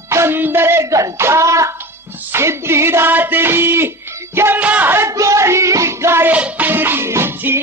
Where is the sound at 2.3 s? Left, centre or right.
Right.